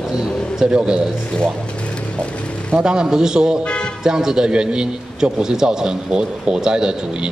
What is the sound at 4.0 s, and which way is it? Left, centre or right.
A man's voice, centre.